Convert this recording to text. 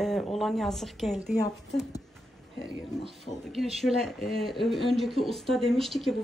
Olan yazık geldi yaptı. Her yer mahvoldu. Yine şöyle önceki usta demişti ki bu.